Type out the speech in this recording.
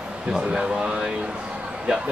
Just the wines. Yep.